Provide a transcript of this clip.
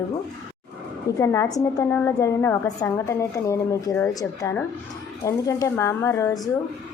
ఇక నా చిన్నతనంలో జరిగిన ఒక సంఘటన అయితే నేను మీకు ఈరోజు చెప్తాను. ఎందుకంటే మా అమ్మ రోజు.